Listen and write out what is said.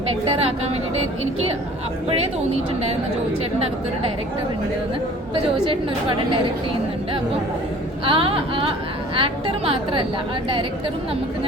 Better ആക്കാൻ വേണ്ടിയിട്ട് എനിക്ക് അപ്പോഴേ തോന്നിയിട്ടുണ്ടായിരുന്നു ജോയിച്ചേട്ടന്റെ അകത്തൊരു ഡയറക്ടർ ഉണ്ട് എന്ന്. ഇപ്പോൾ ജോയിച്ചേട്ടൻ ഒരു പടം ഡയറക്റ്റ് ചെയ്യുന്നുണ്ട്. അപ്പം ആ ആക്ടർ മാത്രമല്ല, ആ ഡയറക്ടറും നമുക്ക്.